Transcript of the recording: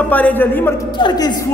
Na parede ali, mano. O que que era aqueles furos?